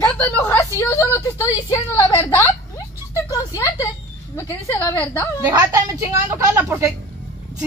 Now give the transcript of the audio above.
¿Qué te enojas si yo solo te estoy diciendo la verdad? Yo estoy consciente. Me que dice la verdad. Deja de estarme chingando, Carla, porque si